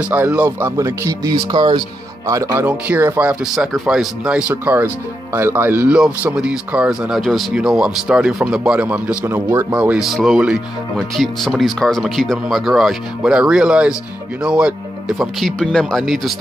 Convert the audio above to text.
I love, I'm going to keep these cars. I don't care if I have to sacrifice nicer cars. I love some of these cars, and I just, you know, I'm starting from the bottom. I'm just going to work my way slowly. I'm going to keep some of these cars. I'm going to keep them in my garage. But I realize, you know what? If I'm keeping them, I need to